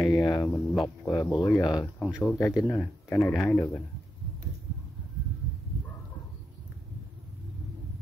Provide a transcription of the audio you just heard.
Mình bọc bữa giờ con số trái chín rồi nè, trái này đã hái được rồi.